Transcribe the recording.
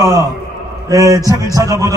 책을 찾아보다.